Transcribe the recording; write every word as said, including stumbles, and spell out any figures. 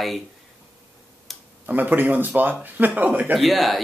I Am I putting you on the spot? No, like I yeah.